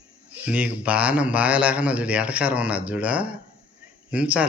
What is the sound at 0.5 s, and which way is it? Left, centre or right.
Speech, centre.